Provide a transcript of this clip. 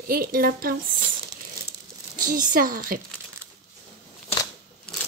Et la pince qui sert à rien.